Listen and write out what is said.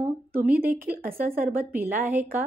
तुम्ही देखील असा सरबत पिला आहे का?